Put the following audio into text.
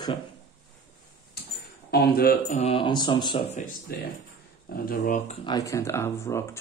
On some surface there. The rock, I can't have rock.